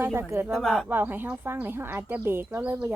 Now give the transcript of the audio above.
ถ้าเกิดว่าเว้าให้เฮาฟังนี่เฮาอาจจะเบรกเราเลยบ่